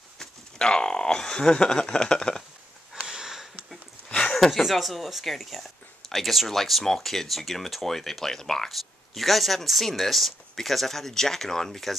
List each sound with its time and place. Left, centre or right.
0.2 s speech: centre
3.0 s sniff: centre
4.2 s a sound: centre
4.5 s speech: centre